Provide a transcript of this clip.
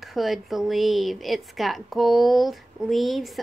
Could believe. It's got gold leaves